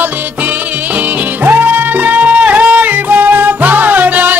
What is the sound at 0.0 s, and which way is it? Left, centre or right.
Music, right.